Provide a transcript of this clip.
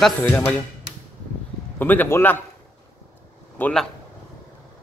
Tắt thử xem bao nhiêu. Một mic là 45. 45.